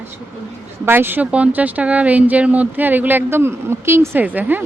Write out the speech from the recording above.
2250 টাকা রেঞ্জের মধ্যে। আর এগুলো একদম কিং সাইজের, হ্যাঁ।